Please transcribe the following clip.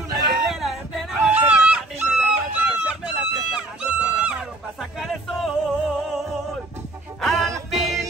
Una hielera en plena banqueta, a mí me da igual que se arme la fiesta, ando programado para sacar el sol. Al fin.